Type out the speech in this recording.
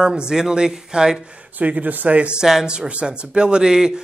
Sinnlichkeit. So you could just say sense or sensibility.